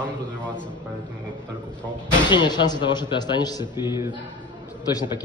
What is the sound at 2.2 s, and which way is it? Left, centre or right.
A man's voice, centre.